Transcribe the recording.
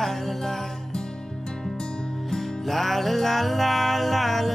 La la la la la la.